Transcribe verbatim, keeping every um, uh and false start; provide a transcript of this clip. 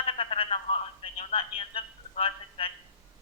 Катерина Валентинівна, індекс двадцять п'ять.